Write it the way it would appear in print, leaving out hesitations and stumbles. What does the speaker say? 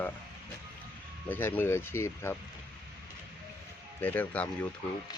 ไม่ใช่มืออาชีพครับ ในเรื่องทำ YouTube